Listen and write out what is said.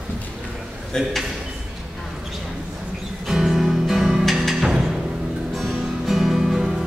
Hey.